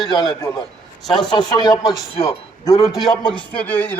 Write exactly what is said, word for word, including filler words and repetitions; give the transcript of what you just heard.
İlan ediyorlar. Sansasyon yapmak istiyor, görüntü yapmak istiyor diye.